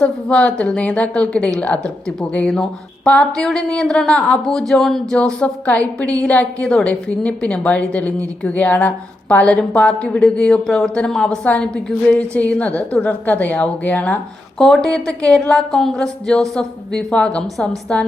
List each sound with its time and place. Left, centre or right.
0.0 s speech: centre
5.1 s a woman's voice: centre
14.6 s speech: centre